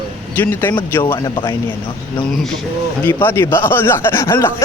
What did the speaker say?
June tayo magjowa na ba kayo ni ano? Nung, hindi pa, di ba? Oh, ang laki.